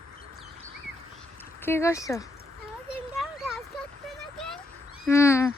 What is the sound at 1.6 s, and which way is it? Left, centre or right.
Speech, centre.